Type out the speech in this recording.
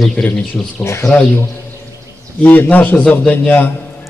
Кременчуцького краю. І наше завдання.